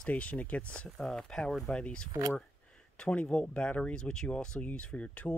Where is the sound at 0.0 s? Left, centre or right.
Centre.